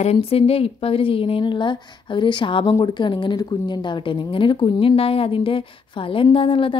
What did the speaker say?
പാരൻസിന്റെ ഇപ്പം അവർ ചെയ്യണതിനുള്ള അവർ ശാപം കൊടുക്കുകയാണ്, ഇങ്ങനെ ഒരു കുഞ്ഞുണ്ടാവട്ടെ എന്ന്. ഇങ്ങനെ ഒരു കുഞ്ഞുണ്ടായാൽ അതിന്റെ ഫലം എന്താണെന്നുള്ളത്.